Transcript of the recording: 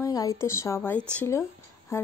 গাড়িতে সবাই ছিল। আর